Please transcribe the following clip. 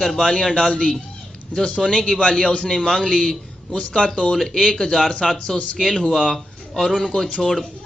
बालियां डाल दी। जो सोने की बालियां उसने मांग ली उसका तोल 1700 स्केल हुआ और उनको छोड़।